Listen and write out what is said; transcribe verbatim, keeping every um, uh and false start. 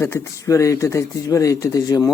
তেত্রিশ বারে এইটা তেত্রিশ বারে এইটা তেত্রিশ।